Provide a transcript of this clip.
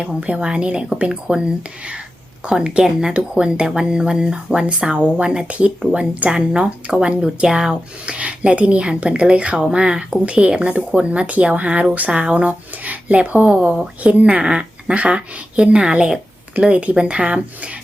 ของแพรวานี่แหละก็เป็นคน ขอนแก่นนะทุกคน แต่วันเสาร์ วันอาทิตย์ วันจันทร์เนาะ ก็วันหยุดยาว และทีนี้หั้นเพิ่นก็เลยเข้ามากรุงเทพนะทุกคน มาเที่ยวหาลูกสาวเนาะ และพอเห็นหน้านะคะ เห็นหน้าแรกเลยที่เพิ่นถาม